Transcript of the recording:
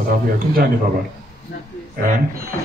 Africa. Kunjani, baba? Eh?